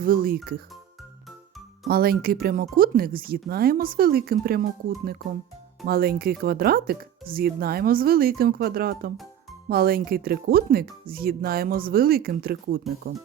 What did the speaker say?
Великих. Маленький прямокутник з'єднаємо з великим прямокутником. Маленький квадратик з'єднаємо з великим квадратом. Маленький трикутник з'єднаємо з великим трикутником.